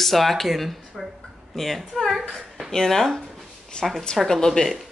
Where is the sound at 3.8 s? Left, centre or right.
Left.